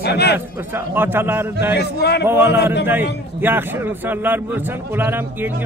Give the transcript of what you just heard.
Nasib bo'lsa, otalariday, bobolariday yaxshi insonlar bo'lsin, ular ham elga.